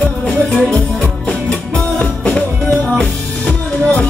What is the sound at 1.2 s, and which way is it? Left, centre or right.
Music, centre.